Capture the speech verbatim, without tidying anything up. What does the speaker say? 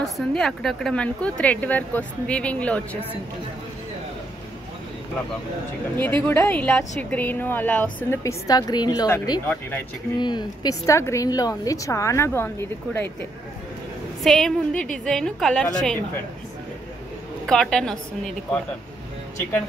వస్తుంది. అక్కడక్కడ మనకు థ్రెడ్ వర్క్ వస్తుంది, వీవింగ్ లో వచ్చేసి ఉంటుంది. చాలా బాగుంది చికెన్. ఇది కూడా ఇలాచి గ్రీన్ అలా వస్తుంది, పిస్తా గ్రీన్ లో ఉంది. Not elaichi green. Hmm, pista green లో ఉంది, చాలా బాగుంది ఇది కూడా. అయితే సేమ్ ఉంది design, colour change. Cotton వస్తుంది ఇది కూడా. Cotton chicken.